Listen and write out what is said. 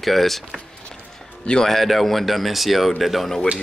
Because you're gonna have that one dumb NCO that don't know what he's